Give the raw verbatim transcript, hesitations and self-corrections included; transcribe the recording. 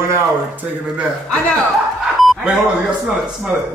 One hour taking a nap. I know. Wait, hold on. You gotta smell it. Smell it.